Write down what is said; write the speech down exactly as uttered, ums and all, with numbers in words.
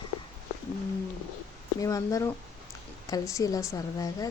మేమందరం కలిసి ఇలా సరదాగా.